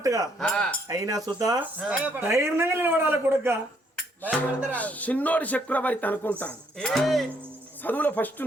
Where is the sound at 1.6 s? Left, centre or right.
Centre.